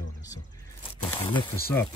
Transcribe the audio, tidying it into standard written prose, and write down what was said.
So if I lift this up,